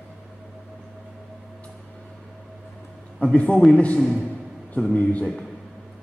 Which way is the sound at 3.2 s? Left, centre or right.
Left.